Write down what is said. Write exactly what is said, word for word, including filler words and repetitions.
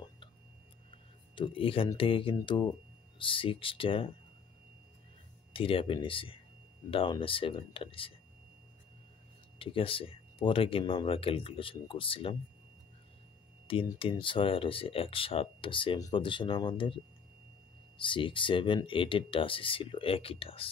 তো এখান থেকে কিন্তু সিক্সটা থ্রি আপে নিছে, ডাউনে সেভেনটা নিছে, ঠিক আছে। পরে গেমে আমরা ক্যালকুলেশন করছিলাম তিন তিন ছয় আর হচ্ছে এক সাত। তো সেম পজিশনে আমাদের সিক্স সেভেন এইটের টাচই ছিল, একই টাচ।